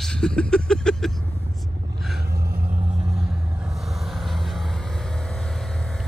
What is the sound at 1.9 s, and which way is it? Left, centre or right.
Vehicle, centre.